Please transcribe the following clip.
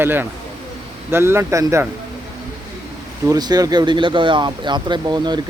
വിലയാണ്. ഇതെല്ലാം ടെന്റാണ്. ടൂറിസ്റ്റുകൾക്ക് എവിടെയെങ്കിലുമൊക്കെ യാത്ര പോകുന്നവർക്ക്.